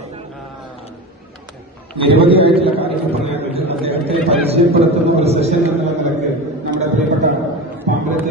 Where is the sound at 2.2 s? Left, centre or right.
Centre.